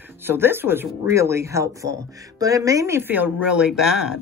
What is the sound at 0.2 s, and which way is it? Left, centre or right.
Speech, centre.